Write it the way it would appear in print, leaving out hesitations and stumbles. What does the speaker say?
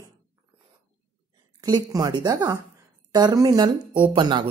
Click ಮಾಡಿದಾಗ terminal open ಆಗುತ್ತೆ.